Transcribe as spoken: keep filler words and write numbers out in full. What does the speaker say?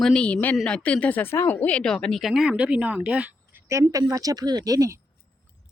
มื้อนี้แม่นน้อยตื่นแต่เช้าๆอุ้ยไอ้ดอกอันนี้ก็งามเด้อพี่น้องเด้อเต็มเป็นวัชพืชเด้นี่